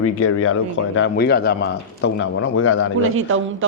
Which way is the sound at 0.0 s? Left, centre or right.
Left.